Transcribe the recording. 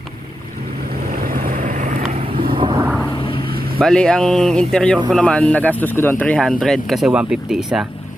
Bali, ang interior ko naman, nagastos ko doon 300 kasi 150 isa.